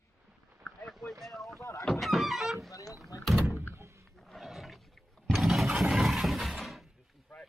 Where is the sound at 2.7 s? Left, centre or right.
Left.